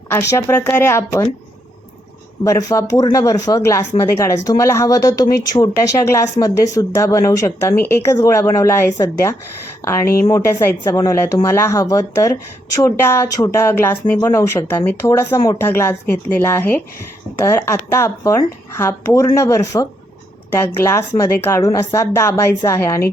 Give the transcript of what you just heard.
अशा प्रकारे आपण पूर्ण बर्फ ग्लासमध्ये काढायचा. तुम्हाला हवं तर तुम्ही छोट्याशा ग्लासमध्ये सुद्धा बनवू शकता. मी एकच गोळा बनवला आहे सध्या आणि मोठ्या साईजचा बनवला आहे. तुम्हाला हवं तर छोट्या छोट्या ग्लासने बनवू शकता. मी थोडासा मोठा ग्लास घेतलेला आहे. तर आता आपण हा पूर्ण बर्फ त्या ग्लासमध्ये काढून असा दाबायचा आहे आणि.